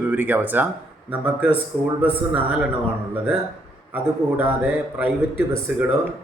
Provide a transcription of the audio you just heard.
വിവരിക്കാവോ അച്ഛാ? നമുക്ക് school bus 4 എണ്ണമാണുള്ളത്. അതുകൂടാതെ പ്രൈവറ്റ് ബസ്സുകളും.